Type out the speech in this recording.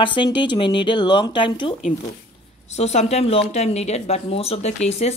Percentage may need a long time to improve. So sometimes long time needed, but most of the cases.